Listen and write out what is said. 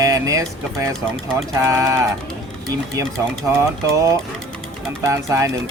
เนสกาแฟ 2 ช้อนชาครีมเทียม 2 ช้อนโต๊ะ น้ำตาลทราย 1